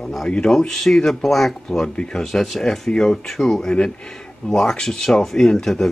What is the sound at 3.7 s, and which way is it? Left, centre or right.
Speech, centre.